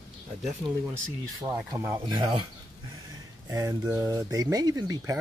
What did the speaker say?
I definitely want to see these fry come out now. And they may even be